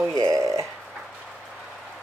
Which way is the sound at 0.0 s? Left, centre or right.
Right.